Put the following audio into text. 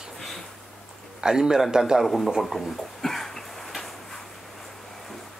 A ɲimme ranta tarixun noxon tonŋun ko.